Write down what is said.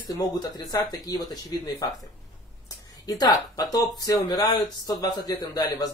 Могут отрицать такие вот очевидные факты. Итак, потоп, все умирают, 120 лет им дали возможность.